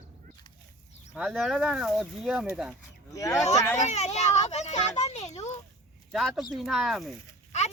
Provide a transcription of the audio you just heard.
હાલ લેડો તા ને, ઓ જઈએ અમે તા. બે આવો તો ચા બા મેલું. ચા તો પીને આયા અમે.